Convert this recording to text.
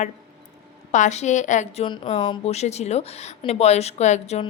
পাশে একজন বসেছিল, মানে বয়স্ক একজন।